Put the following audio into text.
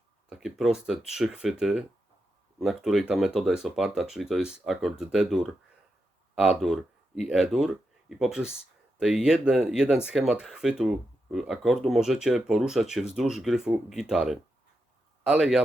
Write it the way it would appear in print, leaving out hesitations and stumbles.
Takie proste trzy chwyty, na której ta metoda jest oparta, czyli to jest akord D-dur, A-dur i E-dur. I poprzez ten jeden schemat chwytu akordu możecie poruszać się wzdłuż gryfu gitary. Ale ja